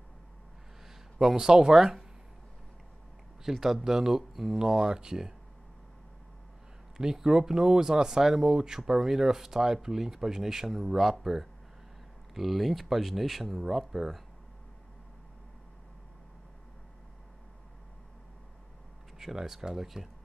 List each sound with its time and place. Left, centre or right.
1.2 s speech: centre
3.4 s speech: centre
7.0 s speech: centre
19.1 s speech: centre